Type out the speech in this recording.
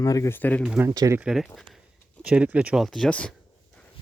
Bunları gösterelim hemen çelikleri. Çelikle çoğaltacağız.